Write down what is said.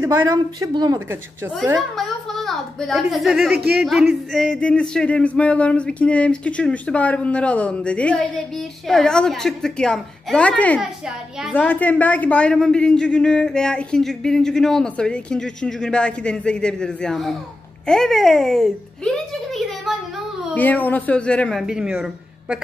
Bayramlık bir şey bulamadık açıkçası. O yüzden mayo falan aldık böyle Biz de dedik ki deniz şeylerimiz, mayolarımız, bikinilerimiz küçülmüştü. Bari bunları alalım dedik. Böyle bir şey böyle alıp yani. Çıktık ya. Evet zaten arkadaşlar, yani. Zaten belki bayramın birinci günü veya birinci günü olmasa bile ikinci, üçüncü günü belki denize gidebiliriz Yağmur. Evet. Birinci güne gidelim anne, ne olur. Ona söz veremem, bilmiyorum.